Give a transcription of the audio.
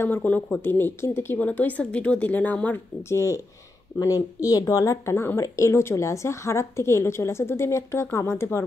আমার কোনো ক্ষতি নেই। কিন্তু কী বলতো, ওই সব ভিডিও দিলে না আমার যে মানে ডলারটা না আমার এলো চলে আসে, হারার থেকে এলো চলে আসে। যদি আমি 1 টাকা কামাতে পারবো।